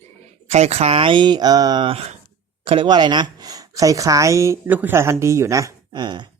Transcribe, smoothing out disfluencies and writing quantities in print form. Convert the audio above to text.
คล้ายๆ เขาเรียกว่าอะไรนะ คล้ายๆลูกผู้ชายพันธุ์ดีอยู่นะ